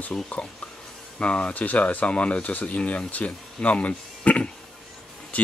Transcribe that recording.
输孔。那接下来上方的就是音量键。那我们。